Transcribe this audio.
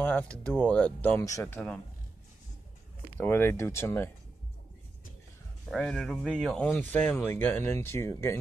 Have to do all that dumb shit to them the way they do to me. Right? It'll be your own family getting